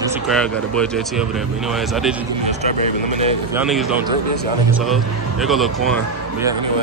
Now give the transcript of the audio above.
It's the crowd, got the boy JT over there. But anyways, I did just give me a strawberry lemonade. If y'all niggas don't drink this, y'all niggas hoes. There go Lil Quan. But yeah, anyway.